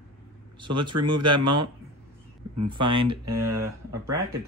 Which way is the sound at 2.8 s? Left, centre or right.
Right.